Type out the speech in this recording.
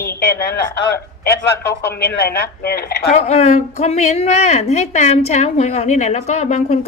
แค่นั้นแหละเอาแอดว่าเขาคอมเมนต์อะไรนะแม่ฟัง เขาคอมเมนต์ว่าให้ตามเช้าหวยออกนี่แหละ แล้วก็บางคน